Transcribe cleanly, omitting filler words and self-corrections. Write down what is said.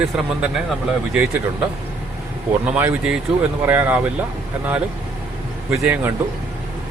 ശ്രമം തന്നെ നമ്മൾ വിജയിച്ചിട്ടുണ്ട്. പൂർണ്ണമായി വിജയിച്ചു എന്ന് പറയാനാവില്ല, എന്നാലും വിജയം കണ്ടു.